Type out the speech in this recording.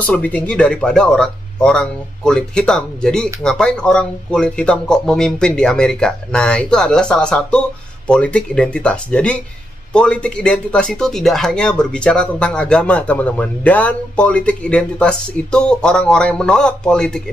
Lebih tinggi daripada orang orang kulit hitam. Jadi ngapain orang kulit hitam kok memimpin di Amerika? Nah, itu adalah salah satu politik identitas. Jadi politik identitas itu tidak hanya berbicara tentang agama, teman-teman. Dan politik identitas itu, orang-orang yang menolak politik